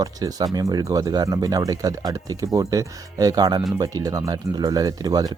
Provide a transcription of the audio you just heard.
കുറച്ച് സമയം വൈകും. അത് കാരണം പിന്നെ അവിടേക്ക് അടുത്തേക്ക് പോയിട്ട് കാണാനൊന്നും പറ്റിയില്ല. നന്നായിട്ടുണ്ടല്ലോ അല്ലേ തിരുവാതിര.